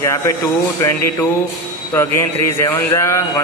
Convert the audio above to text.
यहाँ पे 2 22, तो अगेन 3 7 जा।